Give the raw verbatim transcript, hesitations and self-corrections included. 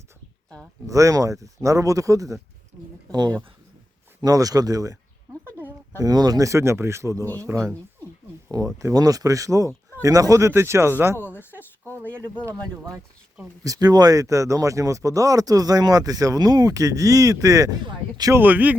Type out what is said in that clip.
Так. Займаєтесь. На роботу ходите? Ні, не ходила. О. Ну, але ж ходили. Не ходила. Так. Воно ж не сьогодні прийшло до вас, правильно? Ні, Ні, ні, ні. От. І воно ж прийшло. І знаходите час, так? Да? Школи, ще з школи. Я любила малювати з школи. Успіваєте домашнім господарством займатися, внуки, діти, Співаю. Чоловік.